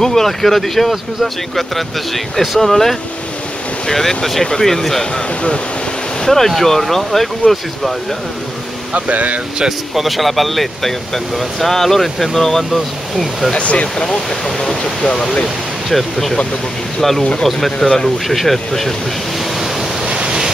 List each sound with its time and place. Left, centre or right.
0.0 s speech: centre
6.2 s speech: centre
8.9 s speech: right
9.6 s speech: centre
10.0 s speech: centre
13.6 s speech: left
14.0 s speech: centre
15.4 s speech: centre
17.5 s speech: centre
20.1 s waves: right